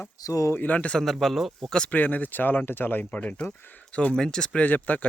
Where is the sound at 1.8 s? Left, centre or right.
Left.